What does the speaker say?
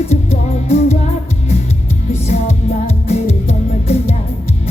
จะบอกว่ารัก ก็ชอบมากไม่ได้ฟังมาตั้งนาน